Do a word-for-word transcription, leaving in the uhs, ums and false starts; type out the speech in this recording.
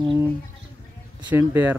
December.